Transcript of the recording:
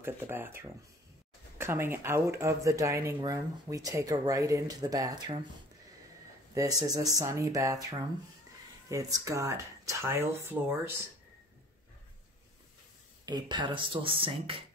Look at the bathroom. Coming out of the dining room, we take a right into the bathroom. This is a sunny bathroom. It's got tile floors, a pedestal sink.